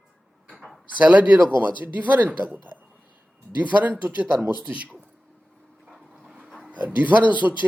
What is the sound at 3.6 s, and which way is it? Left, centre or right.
Speech, right.